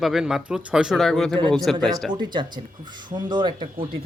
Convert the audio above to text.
পাবেন মাত্র 600 টাকা করে থাকবে হোলসেল প্রাইসটা। কোটি চাচ্ছেন, খুব সুন্দর একটা কোটি।